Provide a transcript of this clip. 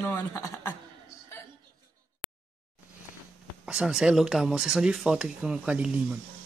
Mano. Nossa, você é louco, tava uma sessão de foto aqui com a Lili, mano.